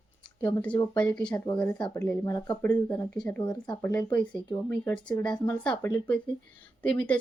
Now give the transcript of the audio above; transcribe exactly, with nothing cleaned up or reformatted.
किंवा मग त्याच्या पप्पाच्या खिशात वगैरे सापडलेले, मला कपडे धुताना खिशात वगैरे सापडलेले पैसे किंवा मग इकडचे तिकडे असं मला सापडलेले पैसे ते मी त्याच्या.